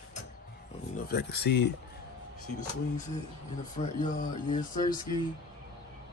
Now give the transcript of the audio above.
I don't know if y'all can see it. See the swing set in the front yard? Yes, sir, ski.